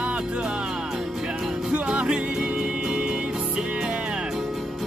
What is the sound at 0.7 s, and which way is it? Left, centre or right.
Music, centre.